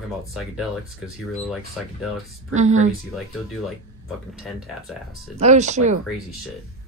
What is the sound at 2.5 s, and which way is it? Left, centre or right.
Speech, centre.